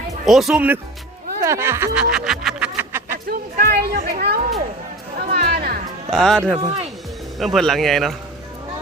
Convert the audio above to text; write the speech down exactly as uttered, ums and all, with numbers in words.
โอ้ซุ่มนี่ ซุ่มไก่ยกไปเฮาเมื่อวานอ่ะ อ่าเถอะเริ่มเพิ่นหลังใหญ่เนาะ